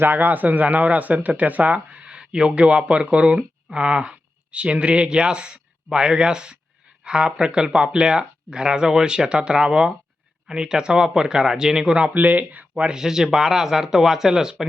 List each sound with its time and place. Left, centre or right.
0.0 s speech: right
13.0 s speech: centre